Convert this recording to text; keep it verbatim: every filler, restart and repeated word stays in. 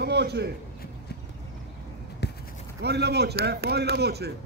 La voce! Fuori la voce, eh, fuori la voce!